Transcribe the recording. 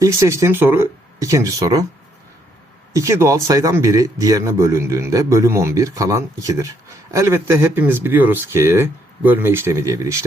İlk seçtiğim soru ikinci soru. İki doğal sayıdan biri diğerine bölündüğünde bölüm 11 kalan 2'dir. Elbette hepimiz biliyoruz ki bölme işlemi diye bir işlem.